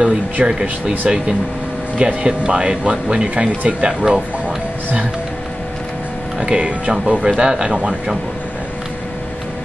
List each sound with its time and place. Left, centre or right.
0.0 s speech: right
2.0 s speech: right
6.4 s speech: right